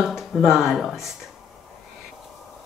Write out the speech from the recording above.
Választ.